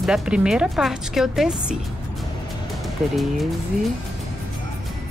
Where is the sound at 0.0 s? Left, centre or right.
Centre.